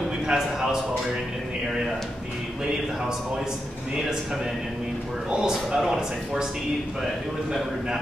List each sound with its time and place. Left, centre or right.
0.3 s speech: centre
5.3 s speech: centre